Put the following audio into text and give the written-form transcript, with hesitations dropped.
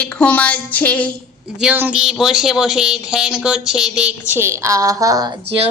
ঘুমাচ্ছে, জঙ্গি বসে বসে ধ্যান করছে, দেখছে। আহা।